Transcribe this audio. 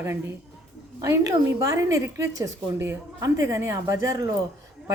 తాగండి. ఆ ఇంట్లో మీ భార్యని రిక్వెస్ట్ చేసుకోండి. అంతేగాని ఆ బజారులో.